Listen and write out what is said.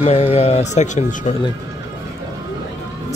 My section shortly.